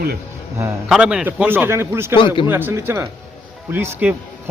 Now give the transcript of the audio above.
হ্যাঁ। কারা মেরেছে? কোন দল? জানি পুলিশকে কোনো অ্যাকশন নিচ্ছে না। পুলিশকে।